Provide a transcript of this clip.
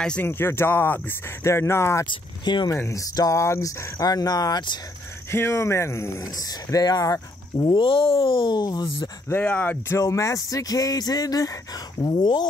Your dogs. They're not humans. Dogs are not humans. They are wolves. They are domesticated wolves.